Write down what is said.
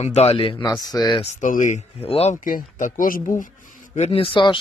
Далі у нас столи, лавки, також був вернісаж.